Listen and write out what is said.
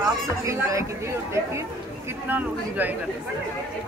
आप सब भी इंजॉय कीजिए और देखिए कितना लोग इंजॉय कर रहे हैं।